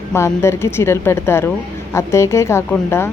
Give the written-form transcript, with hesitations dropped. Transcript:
మా అందరికీ చీరలు పెడతారు. అత్తయ్యకే కాకుండా.